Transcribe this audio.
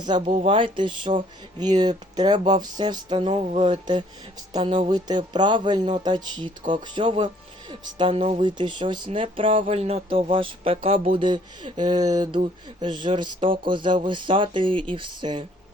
Забувайте, що треба все встановити правильно та чітко. Якщо ви встановите щось неправильно, то ваш ПК буде жорстоко зависати і все.